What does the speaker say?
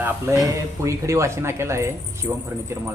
आपलं हे पुईखडी वाशी नाक्याला आहे शिवम फर्निचर मॉल.